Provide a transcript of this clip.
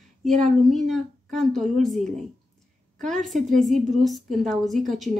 Era lumină ca în toiul zilei. Car se trezi brusc când auzi că cineva